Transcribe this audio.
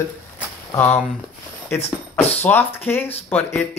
It's a soft case, but it